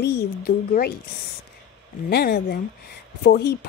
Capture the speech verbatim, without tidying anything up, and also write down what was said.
Believe through grace. None of them. For he